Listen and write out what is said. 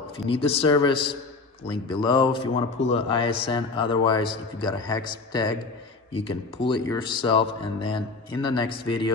If you need the service, link below if you want to pull an ISN. Otherwise, if you got a Hextag, you can pull it yourself. And then in the next video,